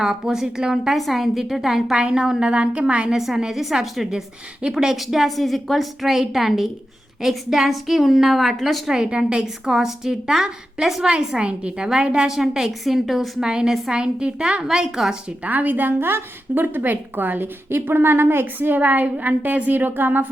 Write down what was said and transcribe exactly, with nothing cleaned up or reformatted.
ఆపోజిట్లో ఉంటాయి. Sine theta దాని పైన ఉన్నదానికి మైనస్ అనేది సబ్స్టిట్యూట్ చేస్తాం. ఇప్పుడు x dash is equal straight అండి. ఎక్స్ డాష్కి ఉన్న వాటిలో స్ట్రైట్ అంటే x cos theta plus y sine theta. Y dash అంటే x into minus sine theta, y cos theta. ఆ విధంగా గుర్తుపెట్టుకోవాలి. ఇప్పుడు మనం ఎక్స్ వై అంటే జీరో కామా.